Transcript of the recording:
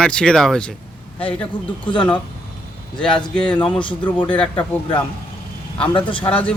ছিঁড়ে দেওয়া হয়েছে। হ্যাঁ, এটা খুব দুঃখজনক যে আজকে নমশূদ্র বোর্ডের একটা প্রোগ্রাম, আমরা তো সারা জীবন।